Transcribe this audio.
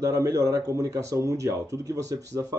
A melhorar a comunicação mundial. Tudo que você precisa fazer.